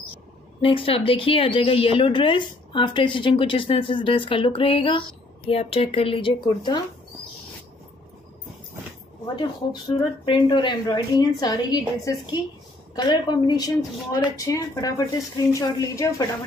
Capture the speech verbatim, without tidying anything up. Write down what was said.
Next आप देखिए आ जाएगा yellow dress. After stitching कुछ इस तरह से इस ड्रेस का लुक रहेगा। ये आप चेक कर लीजिए कुर्ता, बहुत ही खूबसूरत प्रिंट और एम्ब्रॉयडरी है सारे ही ड्रेसेस की। कलर कॉम्बिनेशन बहुत अच्छे हैं। फटाफट से स्क्रीनशॉट लीजिए और फटाफट।